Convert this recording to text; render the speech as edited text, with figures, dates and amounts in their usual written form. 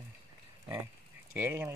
Nè, chẻ.